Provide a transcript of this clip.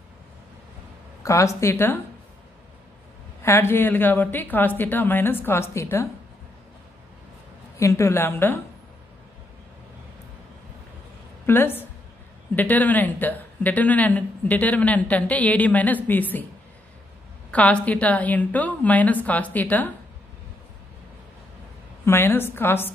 Cos theta add చేయాలి కాబట్టి cos theta minus cos theta into lambda plus determinant అంటే AD minus BC, cos theta into minus cos theta minus cos.